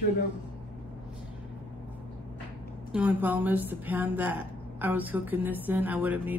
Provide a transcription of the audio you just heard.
The only problem is the pan that I was cooking this in, I would have needed.